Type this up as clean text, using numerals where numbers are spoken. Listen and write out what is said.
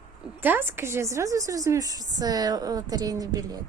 Да, скажи, я зразу зрозумів, що це лотерейний білет.